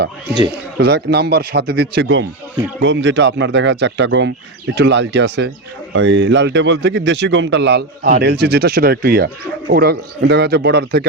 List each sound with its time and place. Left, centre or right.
0.5 s a man's voice: right